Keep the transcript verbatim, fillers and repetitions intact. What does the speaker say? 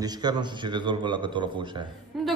Deci chiar nu știu ce rezolvă lacătul la ușa aia. Nu.